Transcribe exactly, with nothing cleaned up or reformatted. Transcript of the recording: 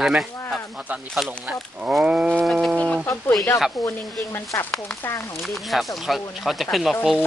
ใช่ไหม ครับเพราะตอนนี้เขาลงแล้ว โอ้ เพราะปุ๋ยดอกคูณจริง ๆ มันปรับโครงสร้างของดินให้ ครับเขา สมบูรณ์ เขาจะขึ้นมาฟู